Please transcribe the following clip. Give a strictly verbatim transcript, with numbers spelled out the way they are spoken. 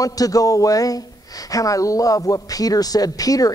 to go away? And I love what Peter said. Peter